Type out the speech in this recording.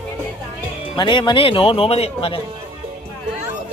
มานี่มานี่หนูหนูมานี่มาเนี่ย